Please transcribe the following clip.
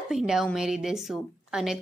ભીંડા ઉમેરી દઈશું અને